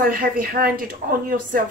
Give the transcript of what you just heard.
heavy-handed on yourself.